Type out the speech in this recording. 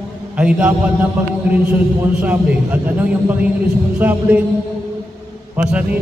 Ay dapat na maging responsable. At ano yung pagiging responsable? Pasanin.